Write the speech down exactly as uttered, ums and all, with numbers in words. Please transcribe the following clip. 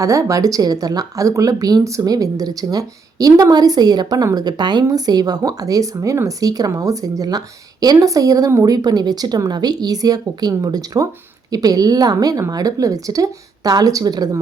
அதை வடித்து எடுத்துடலாம். அதுக்குள்ளே பீன்ஸுமே வெந்துருச்சுங்க. இந்த மாதிரி செய்கிறப்ப நம்மளுக்கு டைமும் சேவ் ஆகும், அதே சமயம் நம்ம சீக்கிரமாகவும் செஞ்சிடலாம். என்ன செய்கிறதுன்னு முடிவு பண்ணி வச்சுட்டோம்னாவே ஈஸியாக குக்கிங் முடிஞ்சிடும். இப்போ எல்லாமே நம்ம அடுப்பில் வச்சுட்டு தாளித்து விடுறது.